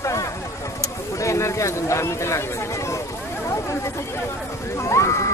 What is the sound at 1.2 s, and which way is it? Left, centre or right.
Speech, left.